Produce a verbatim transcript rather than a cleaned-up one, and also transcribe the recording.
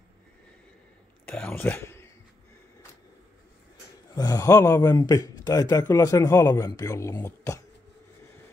Tää on se vähän halvempi. Tai tää kyllä sen halvempi ollut, mutta.